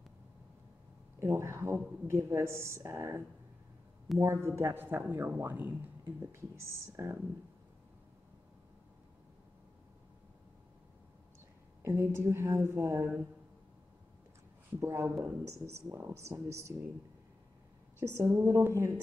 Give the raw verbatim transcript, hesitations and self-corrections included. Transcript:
It'll help give us, uh, more of the depth that we are wanting in the piece. Um, and they do have, um, brow bones as well, so I'm just doing just a little hint.